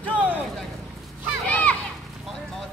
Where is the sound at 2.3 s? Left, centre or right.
Centre.